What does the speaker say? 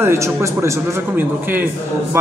De hecho, pues por eso les recomiendo que